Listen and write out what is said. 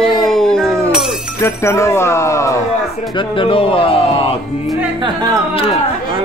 Sretna nova! Sretna nova!